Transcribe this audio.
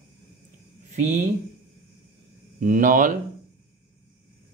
Phenol.